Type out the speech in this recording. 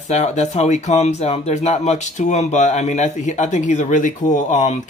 That's how he comes. There's not much to him, but I mean, I think he's a really cool